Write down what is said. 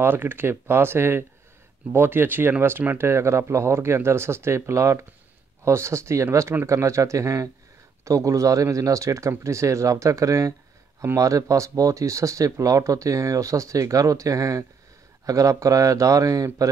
Market के पास है। बहुत ही अच्छी इन्वेस्टमेंट है। अगर आप लाहौर के अंदर सस्ते प्लाट और सस्ती इन्वेस्टमेंट करना चाहते हैं तो गुलजार Medina estate company से राब्ता करें। हमारे पास बहुत ही सस्ते प्लाट होते हैं और सस्ते घर होते हैं। अगर आप किराएदार हैं।